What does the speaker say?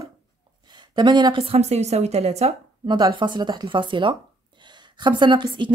8 ناقص 5 يساوي 3، نضع الفاصلة تحت الفاصلة. 5 ناقص 2.